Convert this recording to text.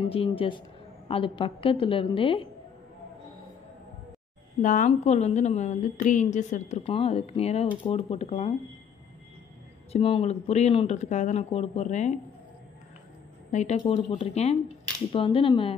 5 inches. அது பக்கத்துலேருந்தே இந்த ஆம்கோல் வந்து நம்ம வந்து 3 இன்ச்சஸ் எடுத்திருக்கோம். அதுக்கு நேராக ஒரு கோடு போட்டுக்கலாம். சும்மா உங்களுக்கு புரியணுன்றதுக்காக தான் நான் கோடு போடுறேன். லைட்டாக கோடு போட்டிருக்கேன். இப்போ வந்து நம்ம